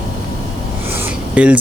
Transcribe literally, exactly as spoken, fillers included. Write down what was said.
এল।